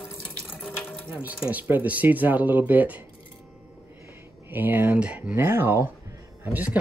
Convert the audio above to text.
Now I'm just going to spread the seeds out a little bit. And now I'm just going